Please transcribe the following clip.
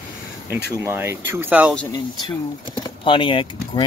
Into my 2002 Pontiac Grand.